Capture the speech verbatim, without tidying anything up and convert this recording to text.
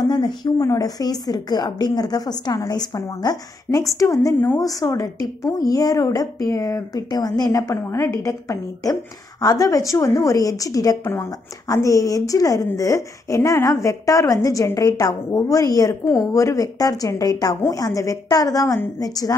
வந்து அந்த ஹியூமனோட ஃபேஸ் இருக்குது அப்படிங்கிறத ஃபஸ்ட்டு அனலைஸ் பண்ணுவாங்க. நெக்ஸ்ட்டு வந்து நோஸோட டிப்பும் இயரோட பி பிட்டு வந்து என்ன பண்ணுவாங்கன்னா டிடெக்ட் பண்ணிவிட்டு அதை வச்சு வந்து ஒரு எட்ஜ் டிடெக்ட் பண்ணுவாங்க. அந்த எட்ஜில் இருந்து என்னன்னா வெக்டார் வந்து ஜென்ரேட் ஆகும். ஒவ்வொரு இயருக்கும் ஒவ்வொரு வெக்டார் ஜென்ரேட் ஆகும். அந்த வெக்டார் தான் வந்து வச்சு தான்.